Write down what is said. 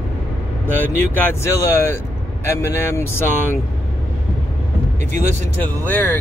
The new Godzilla Eminem song, if you listen to the lyrics,